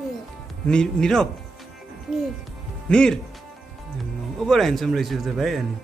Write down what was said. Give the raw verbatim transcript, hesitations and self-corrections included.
नि- निरव निर over handsome रहेछ त भाइ। अनि।